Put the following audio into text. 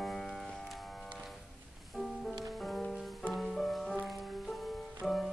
(no speech)